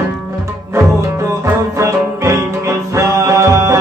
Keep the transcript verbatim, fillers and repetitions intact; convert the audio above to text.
Mutu san mi.